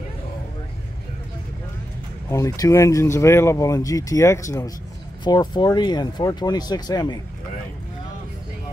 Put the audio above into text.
Only two engines available in GTX, and it was 440 and 426 Hemi. Right.